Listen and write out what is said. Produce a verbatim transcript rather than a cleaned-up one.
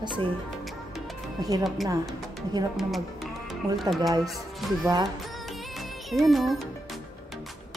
Kasi mahirap na. Mahirap na magmulta, guys. Diba? Ayan o. Oh.